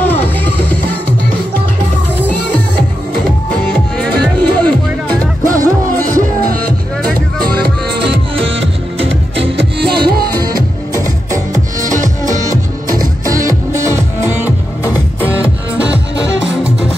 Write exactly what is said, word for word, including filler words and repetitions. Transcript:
Clap one, two.